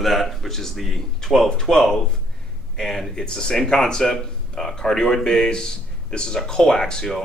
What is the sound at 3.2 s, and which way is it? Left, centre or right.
Speech, centre.